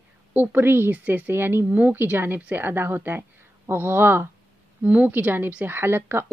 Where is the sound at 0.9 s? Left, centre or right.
Right.